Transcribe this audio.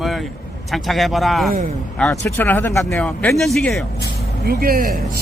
장착해봐라. 네. 아, 추천을 하던 것 같네요. 몇 년식이에요? 이게.